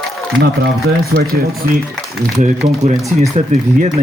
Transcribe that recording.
Naprawdę, słuchajcie, mocni w konkurencji. Niestety w jednej.